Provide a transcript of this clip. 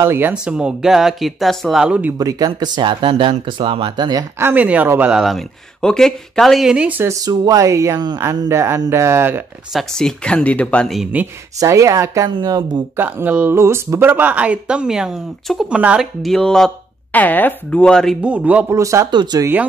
Kalian semoga kita selalu diberikan kesehatan dan keselamatan ya. Amin ya robbal alamin. Oke, kali ini sesuai yang Anda saksikan di depan ini, saya akan ngebuka, ngelus beberapa item yang cukup menarik di lot F 2021 cuy, yang